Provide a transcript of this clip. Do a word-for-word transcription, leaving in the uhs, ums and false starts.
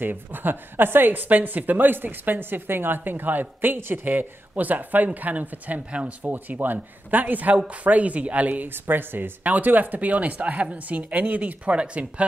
I say expensive, the most expensive thing I think I have featured here was that foam cannon for ten pounds forty-one. That is how crazy AliExpress is. Now I do have to be honest, I haven't seen any of these products in person.